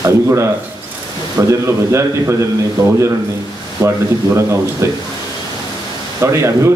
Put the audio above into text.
అవి కూడా ప్రజల్లో మెజారిటీ ప్రజల్ని, బహుజనుల్ని వాటి నుంచి దూరంగా ఉంచుతాయి. కాబట్టి అభివృద్ధి.